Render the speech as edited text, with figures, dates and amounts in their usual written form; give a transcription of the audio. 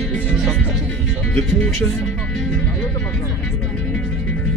Wypłucze.